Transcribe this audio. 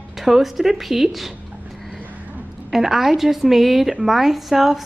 Toasted a peach, and I just made myself